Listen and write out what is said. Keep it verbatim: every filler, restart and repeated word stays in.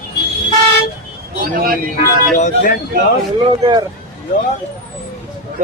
Vlogger.